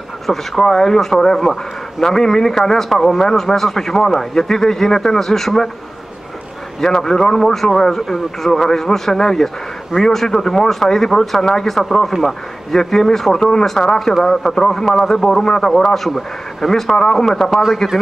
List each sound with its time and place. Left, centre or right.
0.3 s speech: centre
2.9 s speech: centre
6.8 s speech: centre
11.8 s speech: centre
16.1 s speech: centre
16.9 s speech: centre
17.5 s a man's voice: centre